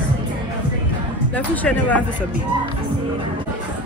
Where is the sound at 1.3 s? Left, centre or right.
Centre.